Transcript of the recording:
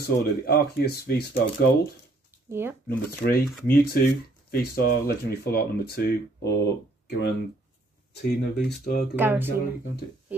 Order the Arceus V-Star Gold. Yep. Number 3, Mewtwo V-Star Legendary Full Art number 2, or Giratina V-Star Giratina.